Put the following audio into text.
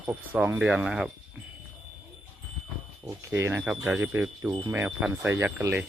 ครบ2 เดือนแล้วครับ โอเคนะครับ เดี๋ยวจะไปดูแม่พันธุ์ไซยักษ์กันเลย